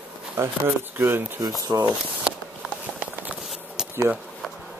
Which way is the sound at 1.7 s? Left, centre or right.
Right.